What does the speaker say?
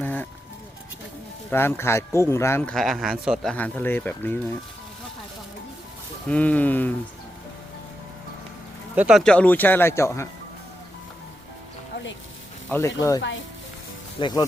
นะฮะ ร้านขายกุ้ง ร้านขายอาหารสดอาหารทะเลแบบนี้นะฮะ เขาขายกล่องละ20 แล้วตอนเจาะรูใช้อะไรเจาะฮะ เอาเหล็ก เอาเหล็กเลย ไป เหล็กลน